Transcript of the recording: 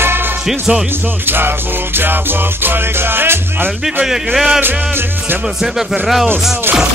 Shinson. La cumbia folclórica. Para el Mico y el Crear. Seamos siempre aferrados.